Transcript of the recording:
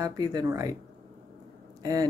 Happy than right. And